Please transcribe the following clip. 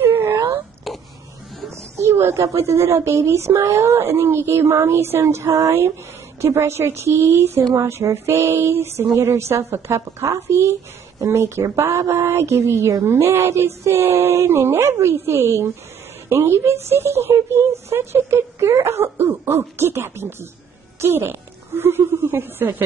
Girl. You woke up with a little baby smile, and then you gave mommy some time to brush her teeth and wash her face and get herself a cup of coffee and make your baba, give you your medicine and everything. And you've been sitting here being such a good girl. Ooh, oh, get that, Pinky. Get it. You're such a